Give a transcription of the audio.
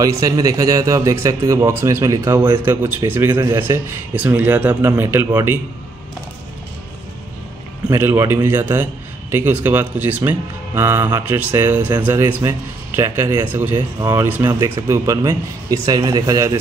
और इस साइड में देखा जाए तो आप देख सकते हो कि बॉक्स में इसमें लिखा हुआ है इसका कुछ स्पेसिफिकेशन, जैसे इसमें मिल जाता है अपना मेटल बॉडी मिल जाता है, ठीक है। उसके बाद कुछ इसमें heart rate sensor है, इसमें ट्रैकर है, ऐसा कुछ है। और इसमें आप देख सकते हो ऊपर में इस साइड में देखा जाए तो।